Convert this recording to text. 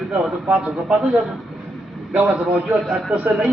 गव्हाचं 5,000 5,000 गव्हाचा भाव जो तसं नाही.